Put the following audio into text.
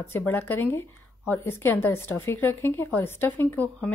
से बड़ा करेंगे और इसके अंदर स्टफिंग रखेंगे और स्टफिंग को हमें।